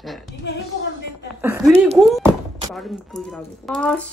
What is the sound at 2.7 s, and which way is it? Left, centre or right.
Speech, centre.